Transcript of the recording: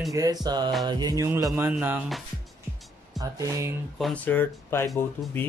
Guys, yan yung laman ng ating Concert 502B.